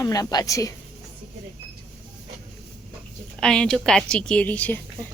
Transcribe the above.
હમણાં પાછી. અહીંયા જો કાચી કેરી છે.